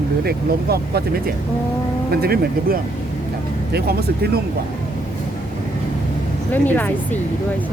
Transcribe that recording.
หรือเด็กล้มก็จะไม่เจ็บ อ๋อ มันจะไม่เหมือนกระเบื้องครับใช้ความรู้สึกที่นุ่มกว่า และมีหลายสีด้วย